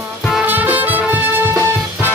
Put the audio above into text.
(no speech)